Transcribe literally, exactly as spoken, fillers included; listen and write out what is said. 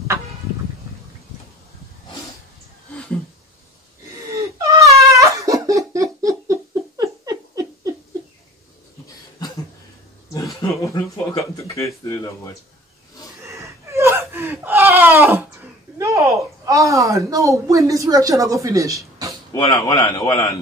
What the fuck up to Christian, man? Ah, no, ah, no. When this reaction I go finish? Hold on, hold on, hold on.